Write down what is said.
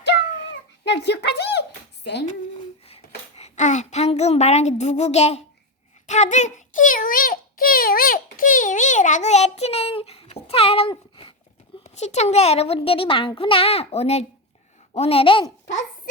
짱! 너 기억하지? 쌩. 아, 방금 말한 게 누구게? 다들 키위, 키위, 키위라고 외치는 사람 시청자 여러분들이 많구나. 오늘은.